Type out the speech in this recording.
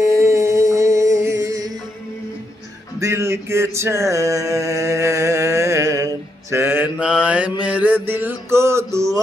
दिल के चैन, चैन आए मेरे दिल को दुआ।